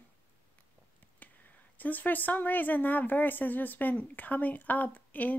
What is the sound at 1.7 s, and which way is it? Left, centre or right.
Speech, left.